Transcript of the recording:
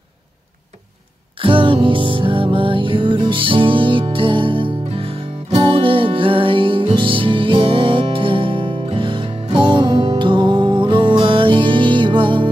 神様許して、お願い教えて、本当の愛は。